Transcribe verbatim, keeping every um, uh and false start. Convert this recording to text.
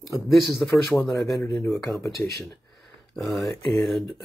This is the first one that I've entered into a competition, uh, and